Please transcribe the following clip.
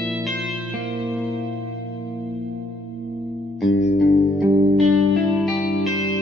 (no speech)